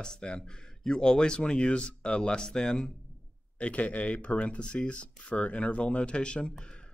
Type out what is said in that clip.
Less than. You always want to use a less than, aka parentheses, for interval notation.